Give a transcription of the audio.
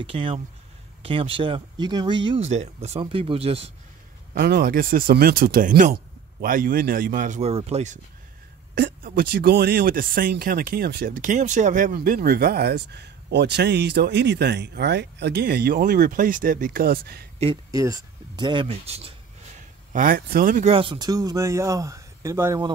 The camshaft, you can reuse that. But some people just, I don't know, I guess it's a mental thing. No, while you in there, you might as well replace it. But you're going in with the same kind of camshaft. The camshaft haven't been revised or changed or anything. All right. Again, you only replace that because it is damaged. All right. So let me grab some tools, man, y'all. Anybody want to